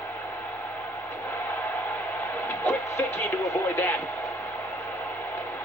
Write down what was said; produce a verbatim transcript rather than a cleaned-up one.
Quick thinking to avoid that.